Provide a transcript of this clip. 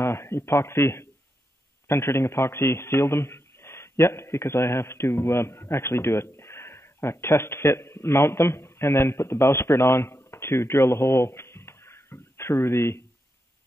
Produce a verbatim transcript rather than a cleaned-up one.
Uh, epoxy, penetrating epoxy sealed them yet, because I have to uh, actually do a, a test fit, mount them, and then put the bowsprit on to drill a hole through the